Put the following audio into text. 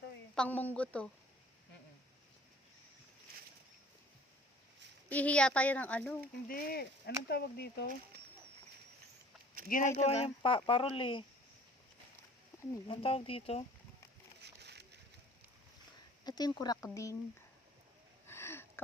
Pangmunggo to. Ihiya tayo ng ano. Hindi. Anong tawag dito? Ginagawa Ito ba? yung parol eh. Ano yun? Anong tawag dito? Ito yung kurakding.